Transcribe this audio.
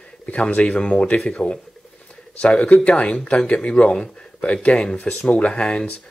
It becomes even more difficult. So a good game, don't get me wrong, but again, for smaller hands,